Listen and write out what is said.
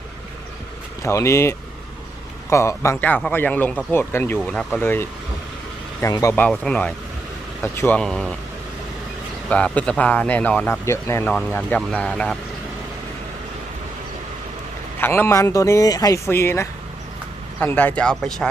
แถวนี้ ก็บางเจ้าเขาก็ยังลงข้าวโพดกันอยู่นะครับ ก็เลย ยังเบาๆสักหน่อย ถ้าช่วง พฤษภาแน่นอนนะครับ เยอะแน่นอนงานย่ำนานะครับ ถังน้ำมันตัวนี้ให้ฟรีนะ ท่านใดจะเอาไปใช้